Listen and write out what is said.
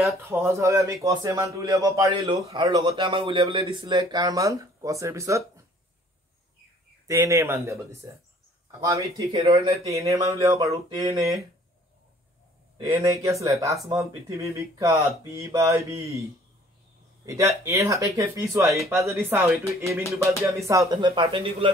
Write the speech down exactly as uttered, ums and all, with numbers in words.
ইয়াত সহজভাৱে আমি কছ এ মানটো উলিয়াব পাৰিলো আৰু লগতে আমাক উলিয়াবলৈ দিছিলে কাৰ মান? কছ এৰ পিছত টেন এৰ মান উলিয়াব দিছে। আকৌ আমি ঠিক সেইধৰণে টেন এৰ মান উলিয়াব পাৰো। টেন এ, টেন এ কি আছিলে? তাজমহল পৃথিৱীৰ বিখ্যাত, পি বাই বি। এতিয়া এৰ সাপেক্ষে পি চোৱা, এই পৰা যদি চাওঁ, এইটো এ বিন্দুৰ পৰা যদি আমি চাওঁ, তেনেহ'লে পাৰপেণ্ডিকুলাৰ।